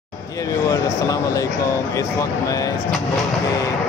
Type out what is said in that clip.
Dear viewers, अस्सलाम वालेकुम। इस वक्त मैं इस्तांबुल के